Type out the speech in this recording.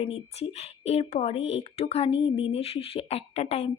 নিচ্ছি। এরপরে একটুখানি দিনের শেষে একটা টাইম।